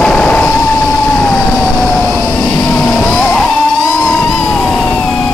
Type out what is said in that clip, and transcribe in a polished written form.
(no speech)